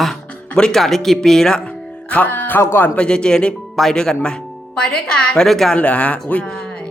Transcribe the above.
บริการได้กี่ปีแล้วเขาก่อนไปเจเจนี่ไปด้วยกันไหม ไปด้วยกัน ไปด้วยกันเหรอฮะอุ้ย ใช่